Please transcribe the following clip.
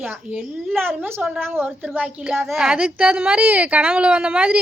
எல்லாருமே சொல்கிறாங்க, ஒருத்தர் பாக்கி இல்லாத. அதுக்கு தகுந்த மாதிரி கனவுல வந்த மாதிரி.